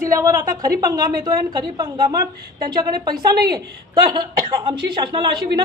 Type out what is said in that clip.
दिल्यावर आता खरीप हंगाम येतो आहे आणि खरीप हंगामात त्यांच्याकडे पैसा नाही आहे. तर आमची शासनाला अशी विनंती.